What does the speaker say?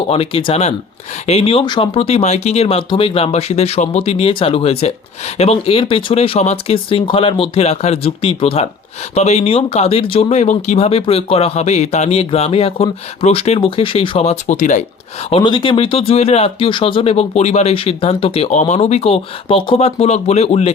অনেকে জানান, এই নিয়ম সম্প্রতি মাইকিংয়ের মাধ্যমে গ্রামবাসীদের সম্মতি নিয়ে চালু হয়েছে এবং এর পেছনে সমাজকে শৃঙ্খলার মধ্যে রাখার যুক্তিই প্রধান। তবে এই নিয়ম কাদের জন্য এবং কিভাবে প্রয়োগ করা হবে তা নিয়ে গ্রামে এখন প্রশ্নের মুখে সেই সমাজপতিরাই। অন্যদিকে মৃত জুয়েলের আত্মীয় স্বজন এবং পরিবারের সিদ্ধান্তকে অমানবিক ও পক্ষপাতমূলক বলে উল্লেখ।